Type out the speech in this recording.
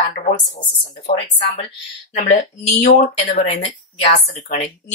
Van der Waals forces ഉണ്ട്. Four example, നമ്മൾ neon എന്ന് പറയുന്ന ഗ്യാസ് എടുക്കുകയാണെങ്കിൽ.